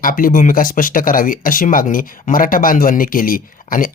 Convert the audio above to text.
आपली भूमिका स्पष्ट करावी अशी मागणी मराठा बांधवांनी केली आणि.